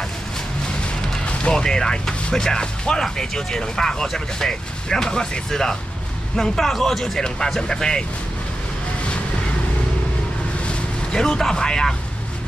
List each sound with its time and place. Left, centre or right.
0.8 s speech: centre
10.6 s vehicle: centre